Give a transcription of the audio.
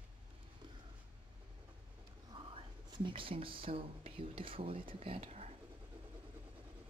Oh, it's mixing so beautifully together.